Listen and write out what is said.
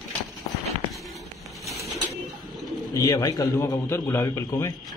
ये भाई कलदुआ कबूतर गुलाबी पलकों में।